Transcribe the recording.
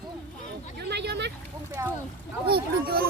โยนมาโยนมา โอ้ลูกโยน